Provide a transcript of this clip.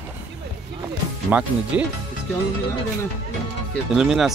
Máquina de? Isso aqui é uma luminária, né? Iluminação.